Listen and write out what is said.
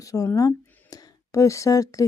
Sonra böyle sertleşiyor.